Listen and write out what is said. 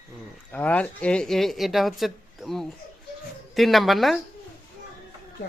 আর এটা হচ্ছে 3 নাম্বার না?